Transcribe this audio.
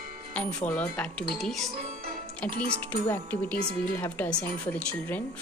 And follow-up activities. At least 2 activities we will have to assign for the children.